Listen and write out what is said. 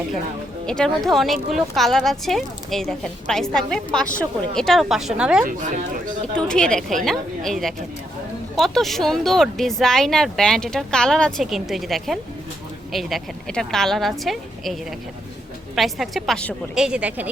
দেখেন, এটার মধ্যে অনেকগুলো কালার আছে। এই দেখেন, প্রাইস থাকবে 500 করে। এটারও 500 না ভাইয়া? একটু উঠিয়ে দেখাই না। এই দেখেন কত সুন্দর ডিজাইনার ব্যান্ড, এটার কালার আছে কিন্তু। এই যে দেখেন, এই যে দেখেন, এটার কালার আছে। এই যে দেখেন, প্রাইস থাকছে 500 করে। এই যে দেখেন।